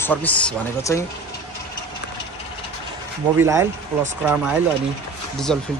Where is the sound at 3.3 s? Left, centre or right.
Centre.